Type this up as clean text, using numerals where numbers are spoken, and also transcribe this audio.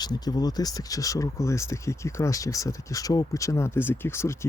Волотистик чи широколистик, які краще все-таки, з чого починати, з яких сортів?